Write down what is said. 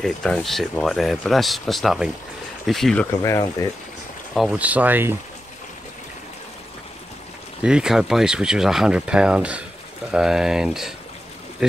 It don't sit right there, but that's nothing. If you look around it, I would say the EcoBase, which was £100, and this